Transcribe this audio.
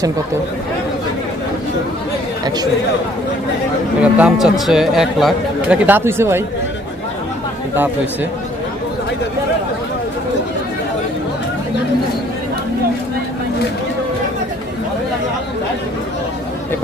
কত? 100। এটা দাম চাচ্ছে 1 লাখ। এটা কি দাঁত হইছে ভাই? দাঁত হইছে।